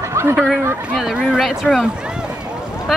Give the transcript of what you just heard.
Yeah, they roo right through them.